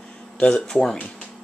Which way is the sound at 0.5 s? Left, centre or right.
Centre.